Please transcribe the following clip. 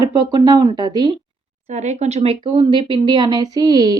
మాడిపోకుండా ఉంటుంది. సరే కొంచెం ఎక్కువ ఉంది పిండి అనేసి.